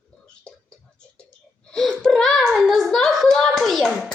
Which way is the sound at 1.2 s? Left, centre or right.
Centre.